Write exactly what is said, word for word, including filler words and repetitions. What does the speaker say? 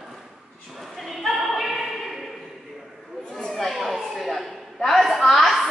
He's like all screwed up. That was awesome.